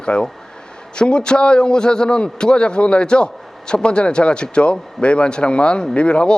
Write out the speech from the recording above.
중고차 연구소에서는 두 가지 약속을 다 했죠. 첫 번째는 제가 직접 매입한 차량만 리뷰를 하고,